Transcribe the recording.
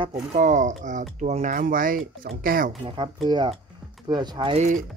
ผมก็ตวงน้ำไว้ 2 แก้วนะครับ เพื่อใช้